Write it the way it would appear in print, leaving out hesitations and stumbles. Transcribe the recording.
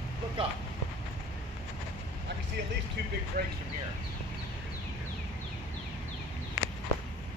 Look up. I can see at least two big breaks from here.